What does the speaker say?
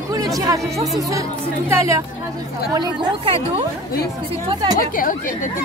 Du coup, le tirage au sort, c'est tout à l'heure. Pour les gros cadeaux, c'est tout à l'heure. Ok.